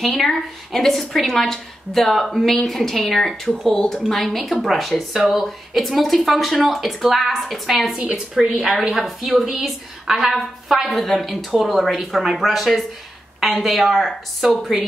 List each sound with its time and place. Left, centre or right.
0.0 s a woman's voice: centre
7.9 s a woman's voice: centre
8.8 s a woman's voice: centre